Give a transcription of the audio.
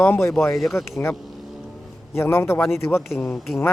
ซ้อมบ่อยๆเดี๋ยวก็เก่งครับ อย่างน้องตะวันนี่ถือว่าเก่งเก่งมาก